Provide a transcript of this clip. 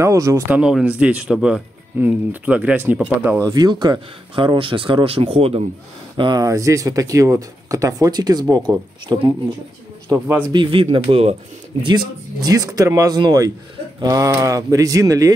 Уже установлен здесь, чтобы туда грязь не попадала. Вилка хорошая, с хорошим ходом. Здесь вот такие вот катафотики сбоку, чтобы вас видно было. Диск тормозной. Резина летняя.